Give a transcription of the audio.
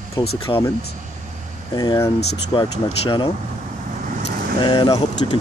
Post a comment and subscribe to my channel. And I hope to continue.